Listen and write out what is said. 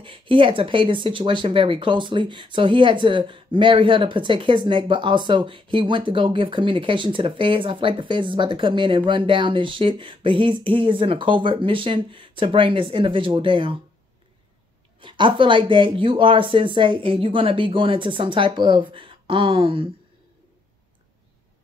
He had to pay this situation very closely. So he had to marry her to protect his neck, but also he went to go give communication to the feds. I feel like the feds is about to come in and run down this shit, but he is in a covert mission to bring this individual down. I feel like that you are a sensei and you're going to be going into some type of